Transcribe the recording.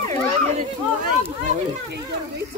Get it twice.